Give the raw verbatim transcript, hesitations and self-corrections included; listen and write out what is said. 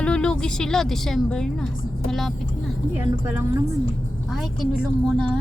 Malulugi sila, December na. Malapit na. Hindi, ano pa lang naman. Ay, kinulong mo na.